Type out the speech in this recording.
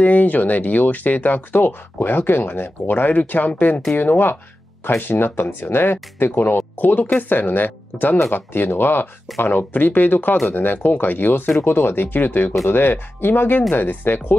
円以上ね、利用していただくと、500円がね、もらえるキャンペーンっていうのが開始になったんですよね。で、このコード決済のね、残高っていうのが、プリペイドカードでね、今回利用することができるということで、今現在ですね、コー